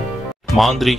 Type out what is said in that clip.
மாந்திரீக.